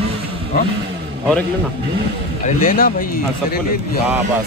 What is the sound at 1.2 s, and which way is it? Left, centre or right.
Speech, centre.